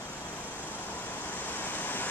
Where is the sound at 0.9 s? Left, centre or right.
Left.